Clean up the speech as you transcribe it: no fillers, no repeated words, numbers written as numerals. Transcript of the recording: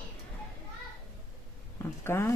Acá.